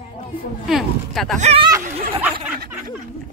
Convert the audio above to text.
Katastwòf.